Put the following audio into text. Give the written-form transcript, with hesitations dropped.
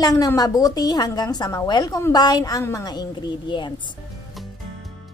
Lang ng mabuti hanggang sa ma-well combine ang mga ingredients.